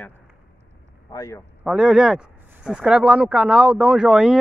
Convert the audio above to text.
Aí, ó. Valeu, gente. Se inscreve lá no canal, dá um joinha.